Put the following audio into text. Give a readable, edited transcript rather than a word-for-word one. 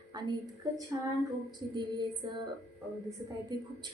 आणि इतकं छान रूप जे देवीचं दिसत आहे ते खूप छान.